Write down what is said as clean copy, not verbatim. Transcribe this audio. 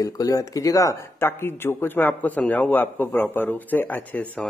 बिल्कुल ही मत कीजिएगा, ताकि जो कुछ मैं आपको समझाऊं वो आपको प्रॉपर रूप से अच्छे से समझ।